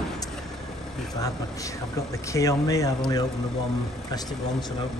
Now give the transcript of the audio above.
If I had I've got the key on me, I've only opened the one, pressed it once and opened.